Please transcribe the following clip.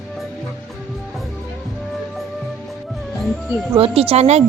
Roti canai.